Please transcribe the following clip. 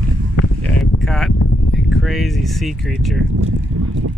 Yeah, I've caught a crazy sea creature.